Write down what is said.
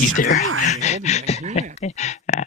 There.